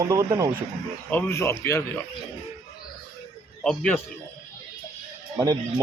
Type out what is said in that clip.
বন্দ্যোপাধ্যায় না অভিষেক বন্দ্যোপাধ্যায়? অবশ্যই, অবভিয়াসলি। মানে।